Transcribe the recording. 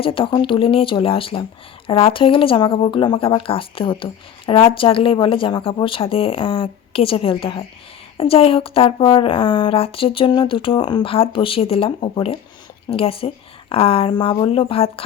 তখন তুলে নিয়ে চলে আসলাম। রাত হয়ে গেলে জামা কাপড়গুলো আমাকে আবার কাচতে হতো। রাত জাগলেই বলে জামা কাপড় ছাদে কেচে ফেলতে হয়। যাই হোক, তারপর রাত্রের জন্য দুটো ভাত বসিয়ে দিলাম ওপরে গ্যাসে। আর মা বলল ভাত।